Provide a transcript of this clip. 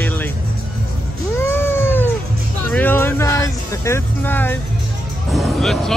Italy. Woo! Really nice. It's nice. The